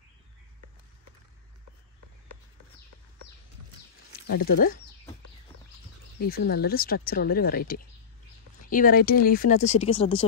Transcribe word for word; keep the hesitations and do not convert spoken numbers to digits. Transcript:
അടുത്തത് ലീഫിന് നല്ലൊരു സ്ട്രക്ചറുള്ളൊരു വെറൈറ്റി. ഈ വെറൈറ്റി ലീഫിനകത്ത് ശരിക്കും ശ്രദ്ധിച്ചു.